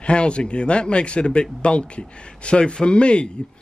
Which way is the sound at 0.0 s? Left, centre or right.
Left.